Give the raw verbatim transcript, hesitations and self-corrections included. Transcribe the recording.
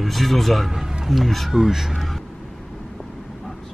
Ziet ons Hoes. Hoes.